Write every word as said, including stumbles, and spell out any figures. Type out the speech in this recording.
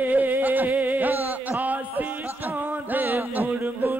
आसी पौंदे मुड़ मुड़।